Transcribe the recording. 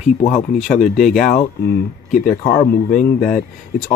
People helping each other dig out and get their car moving, that it's